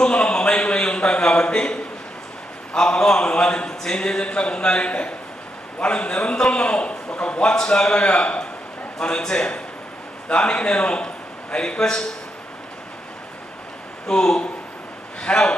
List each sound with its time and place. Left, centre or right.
0.0 s a sound: centre
2.7 s a man's voice: centre
14.0 s a man's voice: centre
15.2 s a man's voice: left